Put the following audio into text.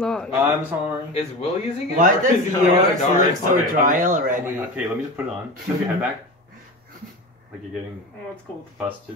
I'm sorry. Is Will using it? Why does yours look so dry already? Okay, let me just put it on. Tilt your head back. Like you're getting Oh, it's cold. Busted.